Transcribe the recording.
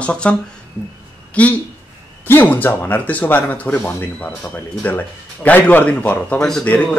सक्छन् कि के हुन्छ भनेर त्यसको बारेमा थोरै भनिदिनु पर्यो, तपाईँले उनीहरूलाई गाइड गरिदिनु पर्यो। तपाईँले त धेरै कुरा।